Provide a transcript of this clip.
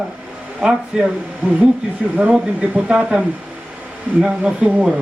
Акція зустрічі з народним депутатом на Суворова.